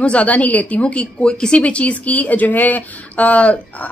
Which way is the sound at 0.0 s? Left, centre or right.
Left.